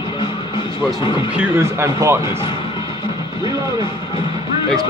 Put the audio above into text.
This works with computers and partners. Xbox.